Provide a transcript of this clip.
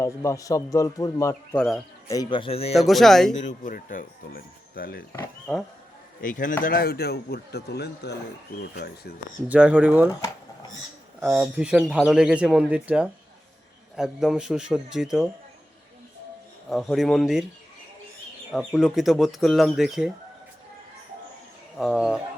বা শব্দলপুর মাঠপাড়া। এই পাশে যে তা গোসাই? মন্দিরের উপরেরটা তোলেন তাহলে। হ্যাঁ? এইখানে দাঁড়ায় ওইটা উপরটা তোলেন তাহলে পুরোটা এসে যাবে। জয় হরিবল। ভীষণ ভালো লেগেছে মন্দিরটা, একদম সুসজ্জিত হরি মন্দির। পুলকিত বোধ করলাম দেখে।